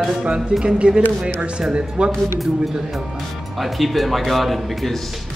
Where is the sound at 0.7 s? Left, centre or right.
Right.